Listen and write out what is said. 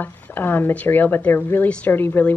material, but they're really sturdy, really